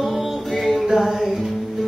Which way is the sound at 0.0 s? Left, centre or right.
Centre.